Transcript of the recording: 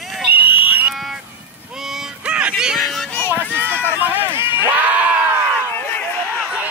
Oh, that shit slipped out of my hand. Wow!